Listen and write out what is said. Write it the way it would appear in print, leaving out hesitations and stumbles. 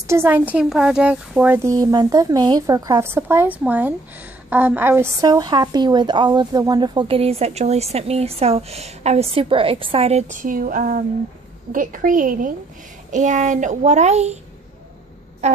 Design team project for the month of May for Craft Supplies 1. I was so happy with all of the wonderful goodies that Julie sent me, so I was super excited to get creating. And what I